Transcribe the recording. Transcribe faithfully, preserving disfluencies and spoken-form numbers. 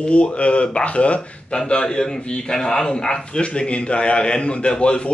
äh, Bache dann da irgendwie, keine Ahnung, acht Frischlinge hinterher rennen und der Wolf